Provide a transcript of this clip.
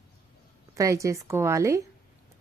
Fry చేసుకోవాలి.